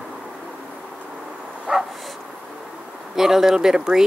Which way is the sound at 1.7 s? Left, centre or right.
Centre.